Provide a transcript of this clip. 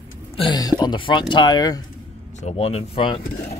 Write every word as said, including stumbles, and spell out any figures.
On the front tire, so one in front.